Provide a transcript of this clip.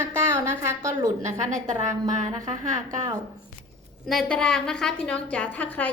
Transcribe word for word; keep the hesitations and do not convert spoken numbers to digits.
เก้านะคะก็หลุดนะคะในตารางมานะคะห้าเก้า ในตารางนะคะพี่น้องจ๋าถ้าใคร